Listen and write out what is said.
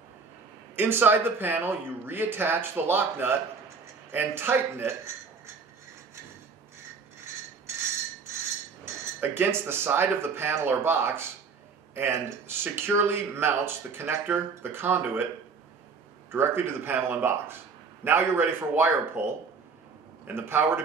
Inside the panel, you reattach the lock nut and tighten it against the side of the panel or box and securely mounts the connector, the conduit, directly to the panel and box. Now you're ready for wire pull and the power to